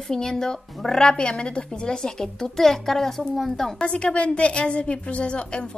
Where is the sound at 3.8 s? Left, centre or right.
Left.